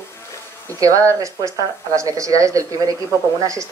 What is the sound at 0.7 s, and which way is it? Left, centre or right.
Speech, right.